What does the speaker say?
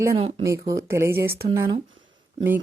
మీకు తెలియజేస్తున్నాను.